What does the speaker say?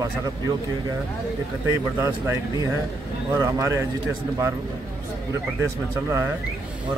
भाषा का प्रयोग किया गया है, ये कतई बर्दाश्त लायक नहीं है। और हमारे एजिटेशन बाहर पूरे प्रदेश में चल रहा है और।